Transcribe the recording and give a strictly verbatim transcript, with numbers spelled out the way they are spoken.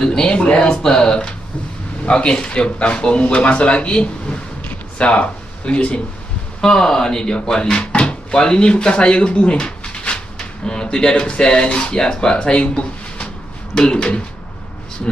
Ni belut monster. Okey, jom tanpa membuang masa lagi. So, tunjuk sini. Ha, ni dia kuali. Kuali ni bekas saya rebus ni. Hmm, tu dia ada pesan ni sikit lah sebab saya rebus belut tadi.